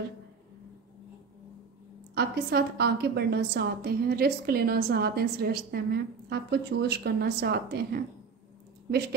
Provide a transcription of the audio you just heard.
आपके साथ आगे बढ़ना चाहते हैं, रिस्क लेना चाहते हैं इस रिश्ते में, आपको चूज करना चाहते हैं। मिस्टेक।